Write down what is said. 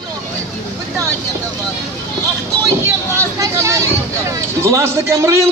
Питання до вас. А хто є власниками ринку? Власником ринку.